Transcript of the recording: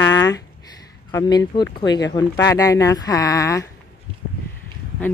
คอมเมนต์พูดคุยกับคุณป้าได้นะคะ